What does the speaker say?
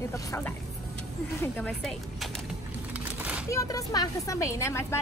Eu tô com saudade. Então vai ser aí. Tem outras marcas também, né? Mais